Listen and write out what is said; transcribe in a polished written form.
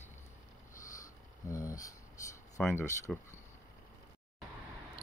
Finder scope.